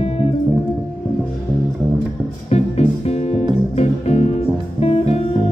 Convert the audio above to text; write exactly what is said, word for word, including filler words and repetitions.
(no speech)